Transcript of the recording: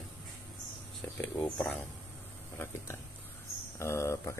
CPU perang rakitan. Pakai.